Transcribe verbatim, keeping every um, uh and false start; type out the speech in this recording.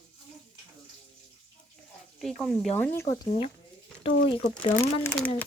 또 이건 면이거든요. 또 이거 면 만들면.